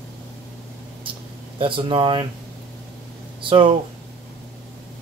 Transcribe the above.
That's a 9. So,